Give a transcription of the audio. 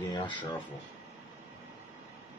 电压12伏。